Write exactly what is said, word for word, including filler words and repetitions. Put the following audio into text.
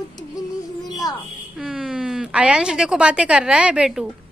भी नहीं मिला। हम्म, आयांश देखो बातें कर रहा है बेटू।